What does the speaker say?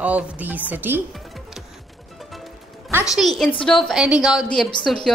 Of the city. Actually, instead of ending out the episode here,